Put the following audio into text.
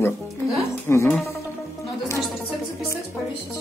Да? Угу. Надо, значит, рецепт записать, повесить.